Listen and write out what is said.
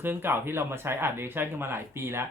เครื่องเก่าที่เรามาใช้อัด reaction กันมาหลายปีแล้ว